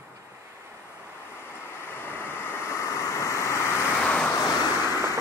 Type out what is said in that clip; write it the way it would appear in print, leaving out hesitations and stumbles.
(no speech)